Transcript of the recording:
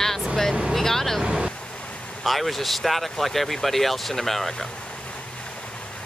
Ask, but we got him. I was ecstatic like everybody else in America.